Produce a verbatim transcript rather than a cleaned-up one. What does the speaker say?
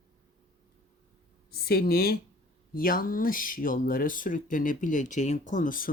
Seni yanlış yollara sürüklenebileceğin konusu.